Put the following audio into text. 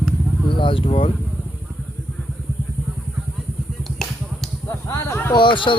Last বল। অসাধারণ।